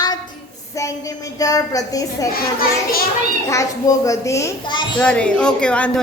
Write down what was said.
Centimetre પ્રતિ સેકન્ડે કાચબો ગતિ કરે. ઓકે, વાંધો.